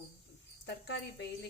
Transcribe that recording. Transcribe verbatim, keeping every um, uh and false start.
ತರಕಾರಿ ಬೇಯಲಿಕ್ಕೆ.